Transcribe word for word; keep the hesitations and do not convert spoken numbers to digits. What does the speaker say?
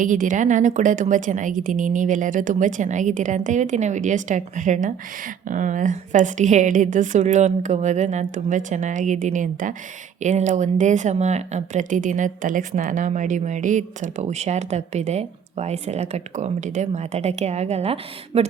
ಹೇಗಿದ್ದೀರಾ? ನಾನು ಕೂಡ ತುಂಬ ಚೆನ್ನಾಗಿದ್ದೀನಿ. ನೀವೆಲ್ಲರೂ ತುಂಬ ಚೆನ್ನಾಗಿದ್ದೀರಾ ಅಂತ ಇವತ್ತಿನ ವಿಡಿಯೋ ಸ್ಟಾರ್ಟ್ ಮಾಡೋಣ. ಫಸ್ಟಿಗೆ ಹೇಳಿದ್ದು ಸುಳ್ಳು ಅಂದ್ಕೊಬೋದು, ನಾನು ತುಂಬ ಚೆನ್ನಾಗಿದ್ದೀನಿ ಅಂತ. ಏನಿಲ್ಲ, ಒಂದೇ ಸಮ ಪ್ರತಿದಿನ ತಲೆಗೆ ಸ್ನಾನ ಮಾಡಿ ಮಾಡಿ ಸ್ವಲ್ಪ ಹುಷಾರು ತಪ್ಪಿದೆ, ವಾಯ್ಸೆಲ್ಲ ಕಟ್ಕೊಂಬಿಟ್ಟಿದೆ, ಮಾತಾಡೋಕ್ಕೆ ಆಗಲ್ಲ. ಬಟ್.